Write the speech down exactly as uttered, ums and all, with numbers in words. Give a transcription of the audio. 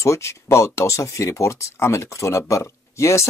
ባወጣው ሰፊ ሪፖርት አመልክቶ ነበር።